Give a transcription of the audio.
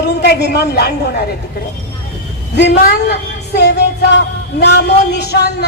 काय विमान लँड होणार आहे तिकडे? विमान सेवेचा नामो निशान.